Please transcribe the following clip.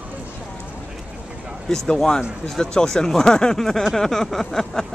He's the one. He's the chosen one.